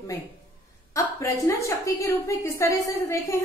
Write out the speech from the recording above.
में। अब प्रजनन शक्ति के रूप में किस तरह से देखें?